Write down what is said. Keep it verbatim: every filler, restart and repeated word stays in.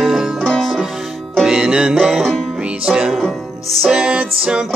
When a man reached up, said something.